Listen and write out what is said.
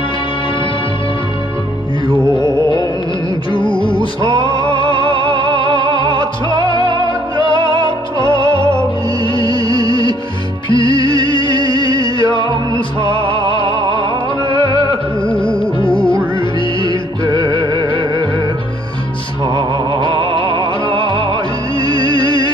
용주사 천역종이 비암산에 울릴 때 사나이.